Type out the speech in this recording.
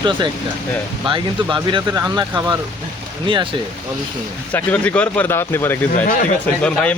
আছে একটা। হ্যাঁ। ভাই কিন্তু ভাবির হাতে রান্না খাবার নিয়ে আসে অফিস রুমে। চাকরি বাকরি করার পরে দাওয়াত নিয়ে পরে একদিন যাই, ঠিক আছে? তখন ভাই।